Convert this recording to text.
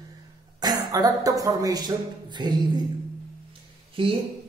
Adduct formation very well. He.